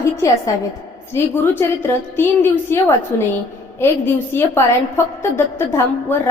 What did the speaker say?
माहिती असावेत. श्री गुरुचरित्र 3 दिवसीय वाचू नये. एक दिवसीय पारायण फक्त दत्तधाम व.